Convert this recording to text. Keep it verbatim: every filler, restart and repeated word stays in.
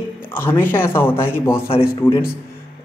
हमेशा ऐसा होता है कि बहुत सारे स्टूडेंट्स।